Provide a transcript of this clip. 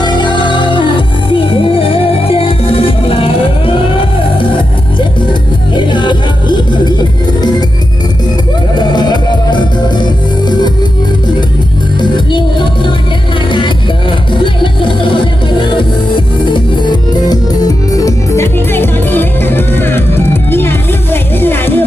ที่เธอจะ ลา รับรางวัลรับรางวัล นิวต้องนอนเด้ออาจารย์ จ้า เพื่อนมันจะตลอดแล้วไปเลย จะให้ตอนนี้เลยจ้า อีหลาเรื่องเลยอีหลาเรื่อง